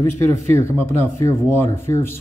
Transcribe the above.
Every spirit of fear, come up and out. Fear of water, fear of